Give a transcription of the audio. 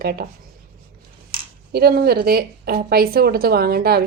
കേട്ടോ. ഇതൊന്നും വെറുതെ പൈസ കൊടുത്ത് വാങ്ങേണ്ട.